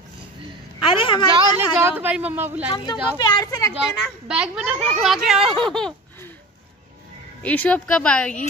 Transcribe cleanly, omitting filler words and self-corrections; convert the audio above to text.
अरे हमारे जाओ ले जाओ, तुम्हारी मम्मा बुला रही है, हम तुमको प्यार से रखते हैं ना। बैग में रखवा के आओ। ईशु अब कब आएगी?